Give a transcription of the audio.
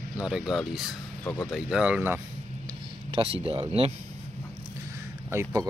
Na Regalis pogoda idealna, czas idealny, a i pogoda.